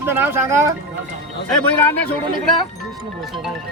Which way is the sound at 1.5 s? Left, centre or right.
Centre.